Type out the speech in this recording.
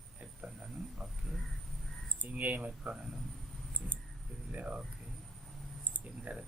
Add பண்ணணும். Okay, இங்கேயும் add பண்ணணும். ஓகே, இதில் ஓகே, இந்த.